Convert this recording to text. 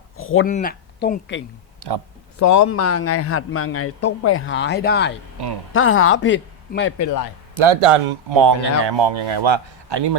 คนน่ะต้องเก่ง ครับ ซ้อมมาไงหัดมาไงต้องไปหาให้ได้ อืม ถ้าหาผิดไม่เป็นไร แล้วอาจารย์มองยังไง มองยังไงว่า อันนี้มัน